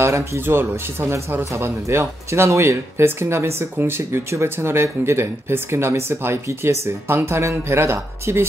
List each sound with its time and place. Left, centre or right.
0.0 s speech: right